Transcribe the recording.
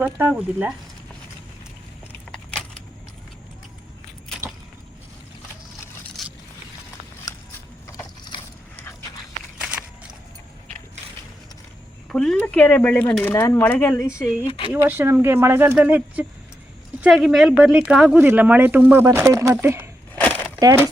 ಗೊತ್ತಾಗೋದಿಲ್ಲ. ಫುಲ್ ಕೆರೆ ಬೆಳೆ ಬಂದಿದೆ. ನಾನು ಮಳೆಗಾಲ ಈ ವರ್ಷ ನಮಗೆ ಮಳೆಗಾಲದಲ್ಲಿ ಹೆಚ್ಚಾಗಿ ಮೇಲೆ ಬರಲಿಕ್ಕೆ ಆಗೋದಿಲ್ಲ, ಮಳೆ ತುಂಬ ಬರ್ತಾಯಿತ್ತು ಮತ್ತು ಟ್ಯಾರಿಸ್.